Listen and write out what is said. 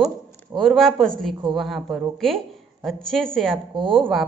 और वापस लिखो वहाँ पर। ओके, अच्छे से आपको।